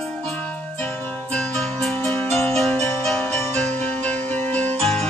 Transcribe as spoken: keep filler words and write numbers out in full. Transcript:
(no speech)